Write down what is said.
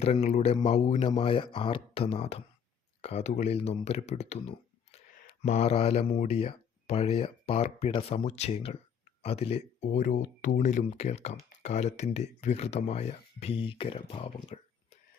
യന്ത്രങ്ങളുടെ മൗനമായ ആർത്തനാദം കാതുകളിൽ നൊമ്പരപ്പെടുത്തുന്നു. മാറാല മൂടിയ പഴയ പാർപ്പിട സമുച്ചയങ്ങൾ, അതിലെ ഓരോ തൂണിലും കേൾക്കാം കാലത്തിന്റെ വികൃതമായ ഭീകരഭാവങ്ങൾ.